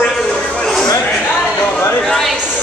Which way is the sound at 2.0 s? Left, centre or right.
Centre.